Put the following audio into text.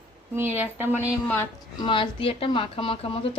মেয়ের একটা মানে মাছ মাছ দিয়ে একটা মাখা মাখা মতো।